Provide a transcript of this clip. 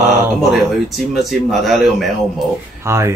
咁我哋去沾一沾下，睇下呢個名好唔好？係。